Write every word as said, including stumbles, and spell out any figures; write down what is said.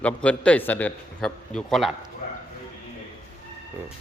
ลำเพลินเต้ยเสด็จครับ อยู่โคราช อืม